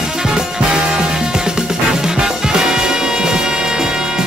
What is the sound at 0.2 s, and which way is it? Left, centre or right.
Music, centre.